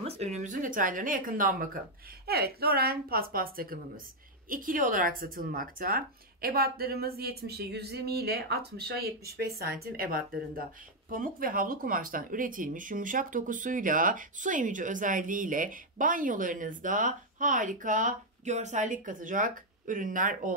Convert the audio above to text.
Ürünümüzün detaylarına yakından bakalım. Evet, Loren paspas takımımız. İkili olarak satılmakta. Ebatlarımız 70'e 120 ile 60'a 75 santim ebatlarında. Pamuk ve havlu kumaştan üretilmiş yumuşak dokusuyla, su emici özelliğiyle banyolarınızda harika görsellik katacak ürünler.